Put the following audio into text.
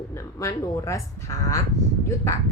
manorathā, yuttakāle